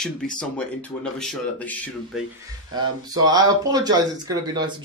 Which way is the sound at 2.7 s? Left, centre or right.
Centre.